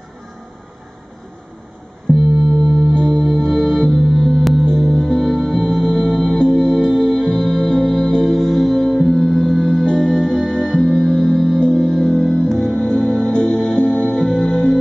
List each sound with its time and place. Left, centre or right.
2.1 s music: centre
2.7 s singing bowl: centre
3.3 s music: centre